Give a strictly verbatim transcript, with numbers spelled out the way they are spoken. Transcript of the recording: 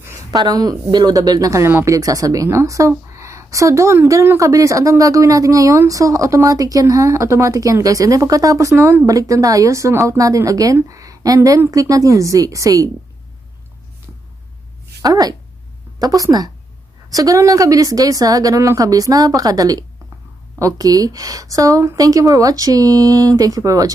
Parang below the belt ng kanilang mga pinagsasabi, no? So, so doon, ganun lang kabilis. Anong gagawin natin ngayon? So, automatic yan ha. Automatic yan, guys. And then, pagkatapos nun, balik na tayo. Zoom out natin again. And then, click natin Z, save. Alright. Tapos na. So, ganun lang kabilis, guys, ha. Ganun lang kabilis. Napakadali. Okay. So, thank you for watching. Thank you for watching.